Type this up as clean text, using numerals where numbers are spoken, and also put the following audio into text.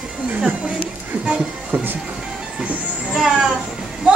じゃあこれね。はい。じゃあ。